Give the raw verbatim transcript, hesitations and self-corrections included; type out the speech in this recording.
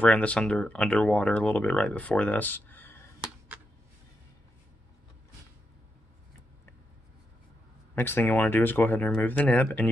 Ran this under underwater a little bit right before this. Next thing you want to do is go ahead and remove the nib, and